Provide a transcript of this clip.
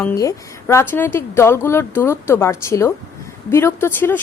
সঙ্গে রাজনৈতিক দলগুলোর দূরত্ব বাড়ছিল, বিরক্ত ছিল।